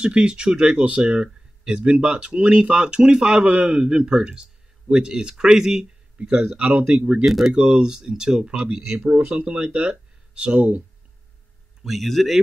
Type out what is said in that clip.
Masterpiece True Dracoslayer has been bought 25 of them has been purchased, which is crazy because I don't think we're getting Dracos until probably April or something like that. So, wait, is it April?